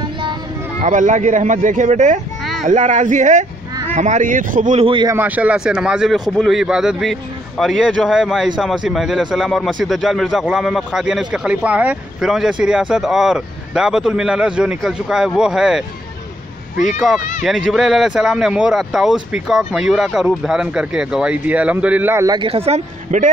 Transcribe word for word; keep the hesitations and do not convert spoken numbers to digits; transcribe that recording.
अब अल्लाह की रहमत देखे बेटे, अल्लाह राज़ी है। हमारी ईद कबूल हुई है माशाअल्लाह से, नमाज़ें भी कबूल हुई, इबादत भी। और ये जो है मैं ईसा मसीह महदी अलैहिस्सलाम और मसीह दज्जाल मिर्ज़ा ग़ुलाम अहमद क़ादियानी उसके खलीफा है, फ़िरौन जैसी रियासत और दाबतुल मिनल जो निकल चुका है वो है पीकॉक, यानी जिब्राईल अलैहिस्सलाम ने मोर अत्ताउस पीकॉक मयूरा का रूप धारण करके गवाही दी है। अल्हम्दुलिल्लाह, अल्लाह की कसम बेटे।